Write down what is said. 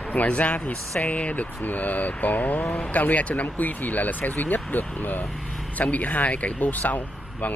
Ngoài ra thì xe được có Camry 2.5Q thì là xe duy nhất được trang bị hai cái bô sau. Và.